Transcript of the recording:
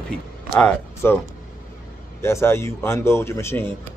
All right, so that's how you unload your machine.